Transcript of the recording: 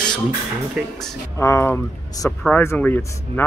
Sweet pancakes. Surprisingly, it's not.